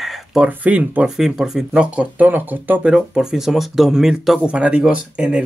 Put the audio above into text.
Por fin, por fin, por fin. Nos costó, nos costó, pero por fin somos 2000 Toku fanáticos en el